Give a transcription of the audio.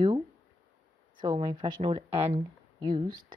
U, so ما ينفعش نقول an used.